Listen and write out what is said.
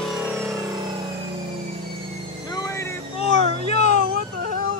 284, yo, what the hell?